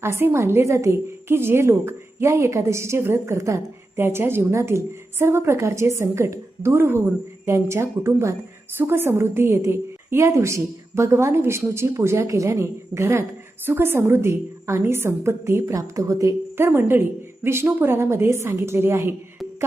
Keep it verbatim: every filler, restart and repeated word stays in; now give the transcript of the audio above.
असे मानले जाते की जे लोक या एकादशीचे व्रत करतात, त्याच्या जीवनातील सर्व प्रकारचे संकट दूर होऊन त्यांच्या कुटुंबात सुख समृद्धी येते. या दिवशी भगवान विष्णूची पूजा केल्याने घरात सुख समृद्धी आणि संपत्ती प्राप्त होते. तर मंडळी, विष्णू पुराणामध्ये सांगितलेले आहे.